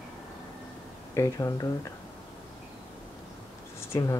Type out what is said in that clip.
800, 1600.